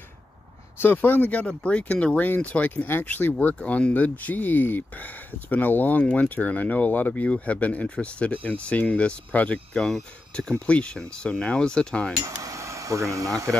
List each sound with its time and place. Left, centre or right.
0.7 s speech: left
9.8 s speech: centre
10.5 s speech: centre
12.3 s speech: right